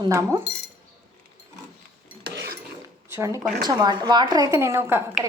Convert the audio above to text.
చూడండి, కొంచెం వాటర్ అయితే నేను.